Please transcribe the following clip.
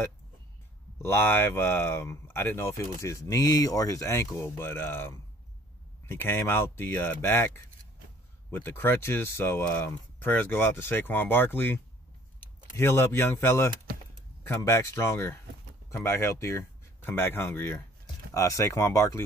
Live, I didn't know if it was his knee or his ankle, but he came out the back with the crutches. So prayers go out to Saquon Barkley. Heal up, young fella. Come back stronger. Come back healthier. Come back hungrier. Saquon Barkley.